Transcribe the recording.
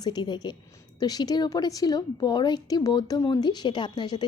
City থেকে। তো সিটির ওপরে ছিল বড় একটি বৌদ্ধ মন্দির, সেটা আপনার সাথে।